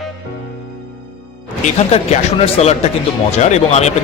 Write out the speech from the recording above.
এখানকার ক্যাশনাট সালাডটা কিন্তু মজার এবং আমি আপনাকে